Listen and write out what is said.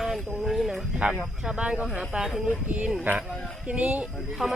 ตรงนี้นะ ครับ ชาวบ้านก็หาปลาที่นี่กิน ฮะ ทีนี้พอมา